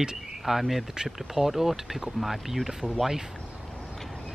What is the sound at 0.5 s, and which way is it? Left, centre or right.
Speech, centre.